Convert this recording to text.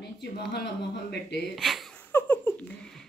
నుంచి మొహంలో మొహం పెట్టి.